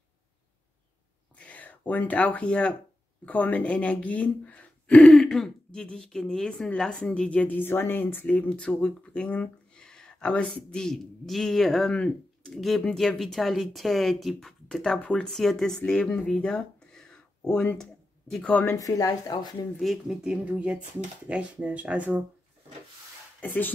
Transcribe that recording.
Und auch hier kommen Energien, die dich genesen lassen, die dir die Sonne ins Leben zurückbringen. Aber die geben dir Vitalität, da pulsiert das Leben wieder. Und die kommen vielleicht auf einem Weg, mit dem du jetzt nicht rechnest. Also es ist